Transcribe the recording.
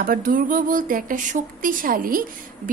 আবার দুর্গ বলতে একটা শক্তিশালী।